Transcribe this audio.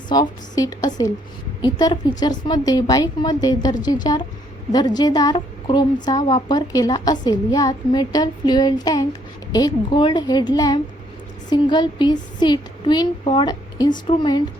Soft seat असेल. इतर फीचर्समध्ये बाईकमध्ये दर्जेदार क्रोमचा वापर केला असेल. यात metal fuel tank, एक gold headlamp, single piece seat, twin pod instrument.